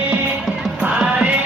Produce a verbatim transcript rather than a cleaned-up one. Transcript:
Hare.